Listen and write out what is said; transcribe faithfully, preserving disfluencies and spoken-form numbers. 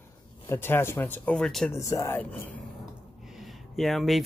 attachments over to the side. Yeah, made.